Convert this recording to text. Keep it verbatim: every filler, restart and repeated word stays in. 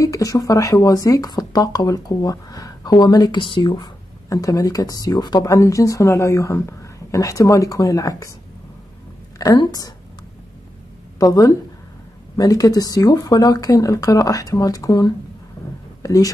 أشوفه راح يوازيك في الطاقة والقوة. هو ملك السيوف، أنت ملكة السيوف. طبعا الجنس هنا لا يهم، يعني احتمال يكون العكس، أنت تظل ملكة السيوف، ولكن القراءة احتمال تكون. اللي.